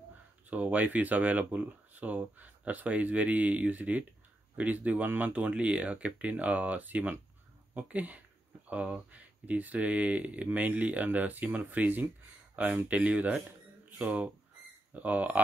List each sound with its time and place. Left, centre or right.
0.5 s speech: right